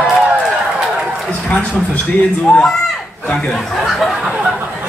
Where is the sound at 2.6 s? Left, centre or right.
Centre.